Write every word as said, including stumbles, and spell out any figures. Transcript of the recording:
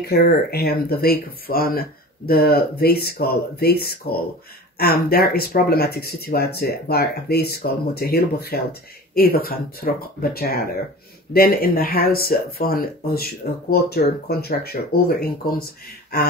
Um, de week van de weegschaal, weegschaal. Um, daar is problematische situatie waar een weegschaal moet een heleboel geld even gaan terugbetalen. Dan in de huis van een quarter contractual overeenkomst.